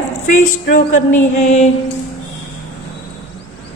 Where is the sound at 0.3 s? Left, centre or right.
Left.